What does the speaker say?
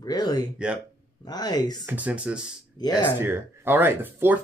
Really? Yep. Nice. Consensus. Yeah. S tier. All right, the fourth